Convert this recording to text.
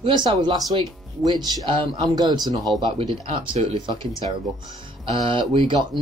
We're going to start with last week, which I'm going to no hold back. We did absolutely fucking terrible. We got